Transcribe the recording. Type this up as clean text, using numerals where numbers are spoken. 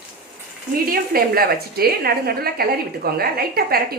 Medium ஃப்ளேமில் வச்சுட்டு நடு நடுவில் கிளறி விட்டுக்கோங்க. லைட்டாக பெரட்டி.